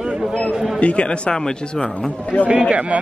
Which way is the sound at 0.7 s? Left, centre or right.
Left.